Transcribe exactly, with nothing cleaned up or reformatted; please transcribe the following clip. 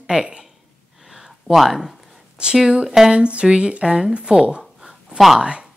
Eight, one, two and three and four, five.